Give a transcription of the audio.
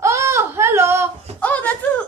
Oh, hello. Oh, that's a.